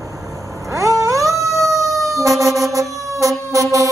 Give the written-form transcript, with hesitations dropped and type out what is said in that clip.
(no speech)